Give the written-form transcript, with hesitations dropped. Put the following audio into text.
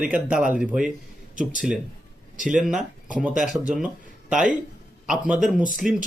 আমেরিকার দালালির ভয়ে চুপ ছিলেন না ক্ষমতায় আসার জন্য। তাই আপনাদের মুসলিম।